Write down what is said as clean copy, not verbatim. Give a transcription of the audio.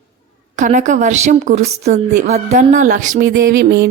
కనక వర్షం కురుస్తుంది. వద్దన్న లక్ష్మీదేవి మీ.